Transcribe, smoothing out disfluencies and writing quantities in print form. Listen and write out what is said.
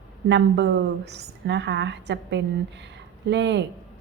Numbers นะคะ จะเป็น เลข